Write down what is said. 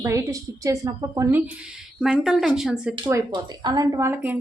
బయట స్టిచ్ చేసినప్పుడు కొన్ని మెంటల్ టెన్షన్స్ ఎక్కువైపోతాయి. అలాంటి వాళ్ళకి.